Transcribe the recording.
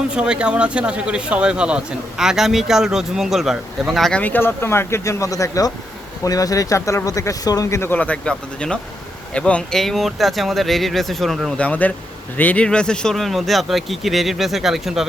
সবাই কেমন আছেন? আশা করি সবাই ভালো আছেন। আগামীকাল রোজ মঙ্গলবার এবং আগামীকাল অত্র মার্কেট জোন বন্ধ থাকলেও পূর্ণিমাসের এই চারতলার প্রত্যেকটা শোরুম কিন্তু খোলা থাকবে আপনাদের জন্য। এবং এই মুহূর্তে আছে আমাদের রেডি ড্রেসের শোরুমটার মধ্যে। আমাদের রেডি ড্রেসের শোরুমের মধ্যে আপনারা কী কী রেডি ড্রেসের কালেকশন পাবেন।